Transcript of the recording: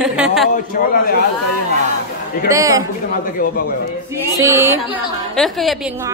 No, chola de alta, hija. Y creo que está un poquito más alta que vos, pa' hueva. Sí. Es que ella es bien